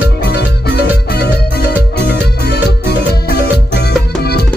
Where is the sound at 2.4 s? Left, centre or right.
Left.